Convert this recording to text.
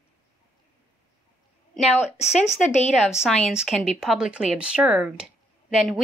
Now, since the data of science can be publicly observed, then